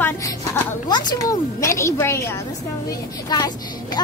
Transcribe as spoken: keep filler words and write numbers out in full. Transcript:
Uh, Lunchable mini brand. It's gonna be, guys.